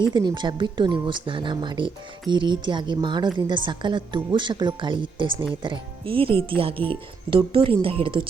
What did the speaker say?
5 ನಿಮಿಷ ಬಿಟ್ಟು ನೀವು ಸ್ನಾನ ಮಾಡಿ. ಈ ರೀತಿಯಾಗಿ ಮಾಡೋದ್ರಿಂದ ಸಕಲ ದೋಷಗಳು ಕಳೆಯುತ್ತೆ ಸ್ನೇಹಿತರೆ. ಈ ರೀತಿಯಾಗಿ ದೊಡ್ಡೋರಿಂದ ಹಿಡಿದು.